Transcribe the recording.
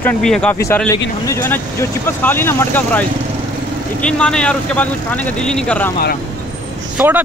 भी है काफ़ी सारे, लेकिन हमने जो है ना जो चिप्स खा ली ना मटका फ्राइज, यकीन माने यार उसके बाद कुछ खाने का दिल ही नहीं कर रहा हमारा। सोडा।